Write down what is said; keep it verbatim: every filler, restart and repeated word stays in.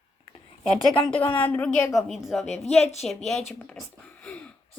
Ja czekam tylko na drugiego, widzowie. Wiecie, wiecie, po prostu.